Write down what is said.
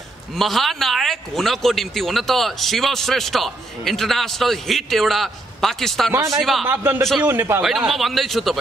महानायक हुनको निम्ति हुन त शिव श्रेष्ठ इन्टरनेसनल हिट एउटा पाकिस्तानमा शिव मापदण्ड के हो नेपालमा? होइन, म भन्दैछु।